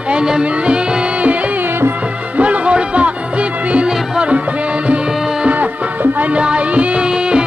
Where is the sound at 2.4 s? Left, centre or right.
Right.